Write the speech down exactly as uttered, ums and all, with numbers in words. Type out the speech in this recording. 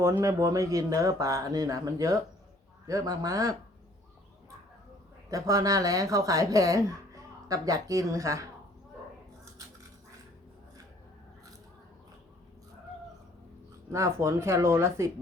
ฝนแม่บัวไม่กินเด้อปลาอันนี้นะมันเยอะ เยอะมากๆ แต่พอหน้าแล้งเขาขายแพง กับอยากกินค่ะ หน้าฝนแค่โลละสิบ